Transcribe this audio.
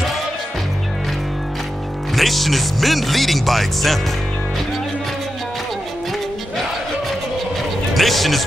Nation is men leading by example. Nation is